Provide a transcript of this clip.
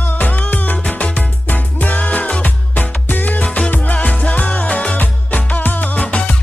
Now is the right time. Oh.